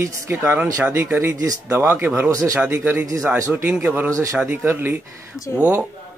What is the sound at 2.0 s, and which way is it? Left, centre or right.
Speech, right.